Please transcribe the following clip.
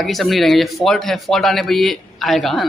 बाकी सब नहीं रहेंगे। ये फॉल्ट है, फॉल्ट आने पर ये आएगा।